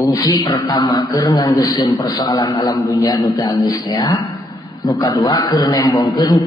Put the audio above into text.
Fungsi pertama keur nganggeuskeun persoalan alam dunia nu teu anggeus teh, nu kadua keur nembongkeun.